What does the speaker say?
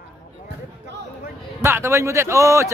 ដាក់ទៅវិញមួយទៀតអូ។